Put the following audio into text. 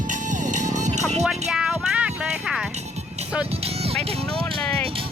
ขบวนยาวมากเลยค่ะ สุดไปถึงนู่นเลย